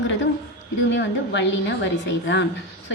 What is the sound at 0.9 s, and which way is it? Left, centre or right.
A woman's voice, left.